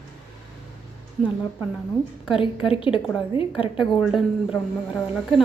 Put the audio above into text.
நல்லா பண்ணணும். கருக்கிடக்கூடாது. கரெக்டாக கோல்டன் ப்ரௌன் வர அளவுக்கு.